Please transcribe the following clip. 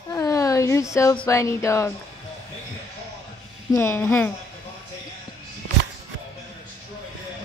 Oh, you're so funny, dog. Yeah.